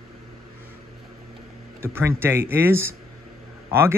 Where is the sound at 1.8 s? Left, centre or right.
Centre.